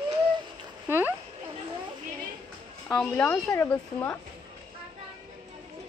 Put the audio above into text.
Hı? Ambulans arabası mı?